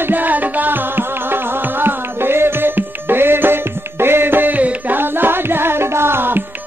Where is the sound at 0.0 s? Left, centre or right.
Right.